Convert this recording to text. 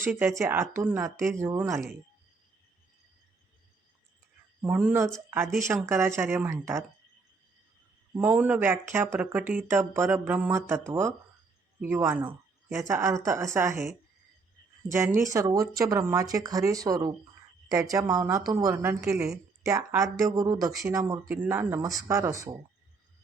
त्याचे आतून नाते जुळून आले. म्हणूनच आदिशंकराचार्य म्हणतात, मौन व्याख्या प्रकटित परब्रह्म तत्व युवान. याचा अर्थ असा आहे, ज्यांनी सर्वोच्च ब्रह्माचे खरे स्वरूप त्याच्या मौनातून वर्णन केले, त्या आद्य गुरु दक्षिणामूर्तींना नमस्कार असो.